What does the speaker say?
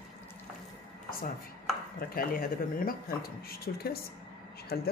صافي، برك عليها دابا من الماء. هانتوما شفتوا الكاس شحال.